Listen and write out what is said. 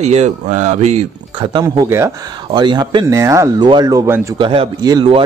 ये अभी खत्म हो गया और यहाँ पे नया लोअर लो बन चुका है। अब ये लोअर